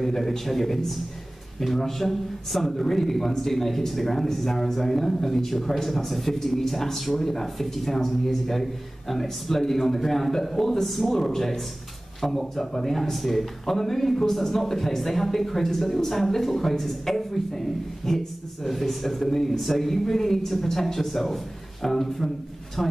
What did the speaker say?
Over Chelyabinsk in Russia. Some of the really big ones do make it to the ground. This is Arizona, a meteor crater, perhaps a 50-meter asteroid about 50,000 years ago, exploding on the ground. But all of the smaller objects are mopped up by the atmosphere. On the moon, of course, that's not the case. They have big craters, but they also have little craters. Everything hits the surface of the moon. So you really need to protect yourself from tiny